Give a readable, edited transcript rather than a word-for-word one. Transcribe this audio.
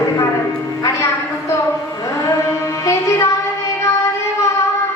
महाराज. आणि आम्ही म्हणतो, हे जी दान देगा देवा.